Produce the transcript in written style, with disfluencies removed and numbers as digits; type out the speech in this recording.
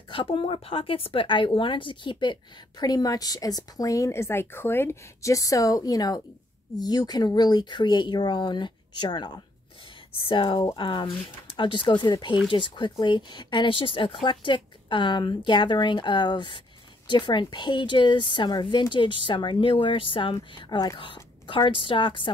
A couple more pockets, but I wanted to keep it pretty much as plain as I could, just so, you know, you can really create your own journal. So I'll just go through the pages quickly, and it's just an eclectic gathering of different pages. Some are vintage, some are newer, some are like cardstock, some